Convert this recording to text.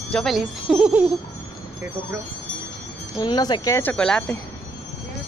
Yo feliz. ¿Qué compró? Un no sé qué de chocolate.